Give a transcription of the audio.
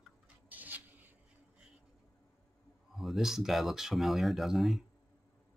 Oh, this guy looks familiar, doesn't he?